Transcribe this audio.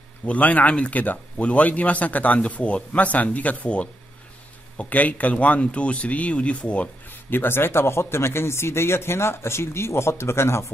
وال line عامل كده، وال y دي مثلا كانت عند 4 مثلا، دي كانت 4، okay، كان 1 2 3 ودي 4، يبقى ساعتها بحط مكان ال C ديت هنا، اشيل دي واحط مكانها.